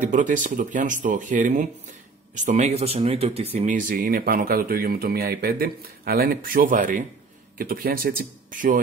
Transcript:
Την πρώτη αίσθηση που το πιάνω στο χέρι μου, στο μέγεθος εννοείται ότι θυμίζει, είναι πάνω κάτω το ίδιο με το Mi 5, αλλά είναι πιο βαρύ και το πιάνεις έτσι πιο.